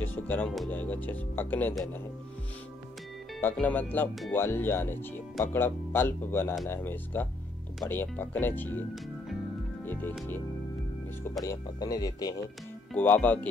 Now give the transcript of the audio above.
से गर्म हो जाएगा, अच्छे से पकने देना है। पकना मतलब उबल जाना चाहिए, पकड़ा पल्प बनाना है हमें इसका, तो बढ़िया पकना चाहिए। ये देखिए इसको बढ़िया पकने देते हैं। गुआवा के।